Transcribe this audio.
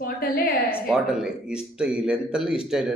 ಸ್ಪಾಟಲ್ಲೇ? ಸ್ಪಾಟಲ್ಲಿ ಇಷ್ಟು ಈ ಲೆಂತಲ್ಲಿ ಇಷ್ಟೇ.